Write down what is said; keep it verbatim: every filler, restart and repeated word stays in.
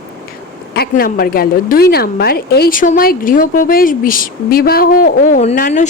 এক নাম্বার গেল। দুই নাম্বার, এই সময় গৃহপ্রবেশ, বিবাহ ও অন্যান্য।